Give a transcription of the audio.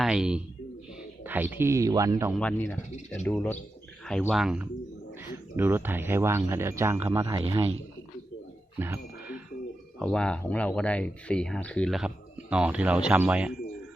ไถที่วันสองวันนี่แหละเดี๋ยวดูรถใครว่างครับ ดูรถไถใครว่างครับเดี๋ยวจ้างเขามาไถให้ นะครับ เพราะว่าของเราก็ได้4-5 คืนแล้วครับหน่อที่เราชำไว้อะ